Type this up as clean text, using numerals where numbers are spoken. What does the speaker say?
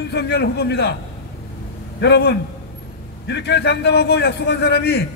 윤석열 후보입니다. 여러분, 이렇게 장담하고 약속한 사람이